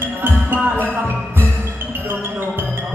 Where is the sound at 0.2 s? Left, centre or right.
Right.